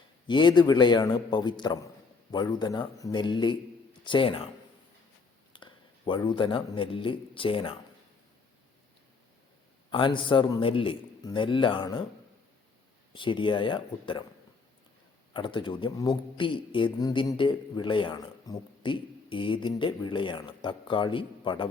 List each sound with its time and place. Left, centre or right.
0.3 s a man's voice: centre
5.5 s a man's voice: centre
9.9 s a man's voice: centre
13.1 s a man's voice: centre
15.3 s a man's voice: centre